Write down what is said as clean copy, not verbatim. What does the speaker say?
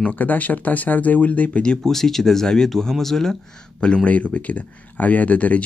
نو که دا شرط تاسې هر ځای ولیدئ، په دې پوه شئ چې د زاویې دوهمه ضلع په لومړۍ ربع کې ده او یا د درجې.